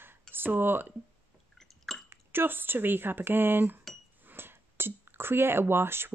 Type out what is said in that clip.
So just to recap again, to create a wash,